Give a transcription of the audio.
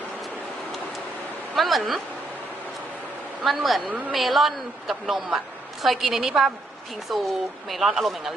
มันเหมือนเมลอนกับนมอะ่ะ เคยกินในนี่ป่ะพิงซูเมลอนอารมณ์อย่างนั้น